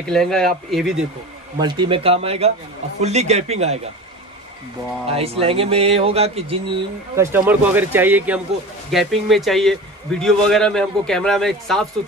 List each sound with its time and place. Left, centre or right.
0.0 s a man's voice: centre
1.6 s speech: centre
5.0 s speech: centre
7.2 s a man's voice: centre